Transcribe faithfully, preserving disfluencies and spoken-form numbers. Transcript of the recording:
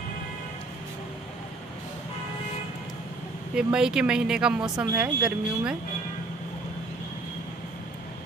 ये मई के महीने का मौसम है, गर्मियों में।